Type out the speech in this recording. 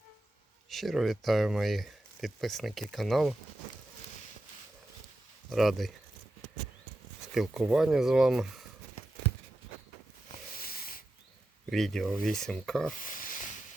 Щиро вітаю, мої підписники каналу. Радий спілкуванню з вами. Відео 8К.